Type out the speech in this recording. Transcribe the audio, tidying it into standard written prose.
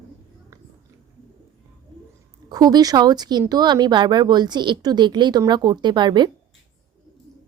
খুবই সহজ কিন্তু, আমি বারবার বলছি, একটু দেখলেই তোমরা করতে পারবে।